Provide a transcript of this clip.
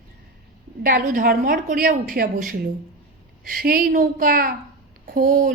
ডালু ধড়মড় করিয়া উঠিয়া বসিল। সেই নৌকা, খোল।